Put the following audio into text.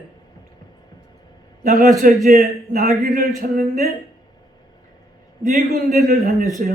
나가서 이제 나귀를 찾는데 네 군데를 다녔어요.